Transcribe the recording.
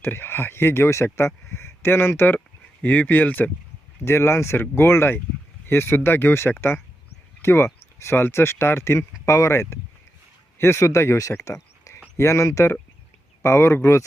तर हे घेऊ शकता. त्यानंतर UPLचं जे लान्सर गोल्ड आहे, हे सुद्धा घेऊ शकता किंवा सॉलचं स्टार 3 पॉवर आहेत, हे सुद्धा घेऊ शकता. यानंतर पॉवर ग्रोचं.